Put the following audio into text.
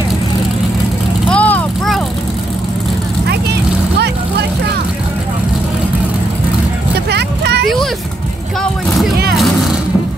Oh, bro. I can't. What's wrong? The back tire? He was going too much.